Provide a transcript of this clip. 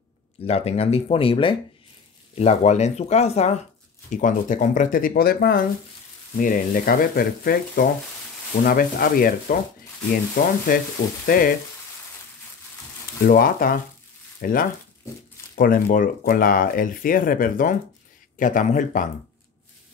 La tengan disponible, la guarden en su casa y cuando usted compre este tipo de pan, miren, le cabe perfecto una vez abierto y entonces usted lo ata, ¿verdad? Con el cierre, perdón, que atamos el pan.